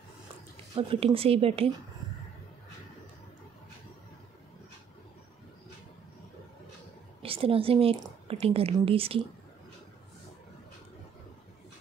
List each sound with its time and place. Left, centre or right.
0.7 s a woman's voice: right
7.2 s a woman's voice: right